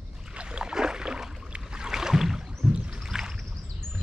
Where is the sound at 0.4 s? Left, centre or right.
Right.